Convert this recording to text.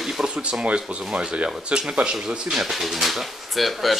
І про суть самої позовної заяви. Це ж не перше вже засідання, я так розумію, так? Це перше.